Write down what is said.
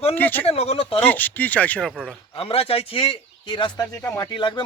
নগণ্য থেকে নগণ্যতর। কি চাইছেন আপনারা? আমরা চাইছি কি রাস্তার যেটা মাটি লাগবে।